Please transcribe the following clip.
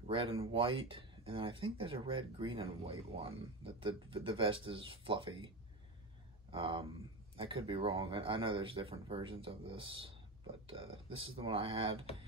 Red and white, and I think there's a red, green, and white one that the vest is fluffy. I could be wrong. I know there's different versions of this, but this is the one I had.